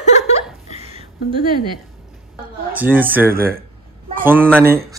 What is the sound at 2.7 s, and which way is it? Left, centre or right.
Speech, centre.